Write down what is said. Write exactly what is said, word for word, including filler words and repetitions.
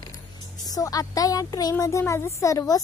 So आता या ट्रेमध्ये माझे सर्व.